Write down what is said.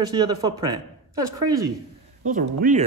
There's the other footprint. That's crazy. Those are weird.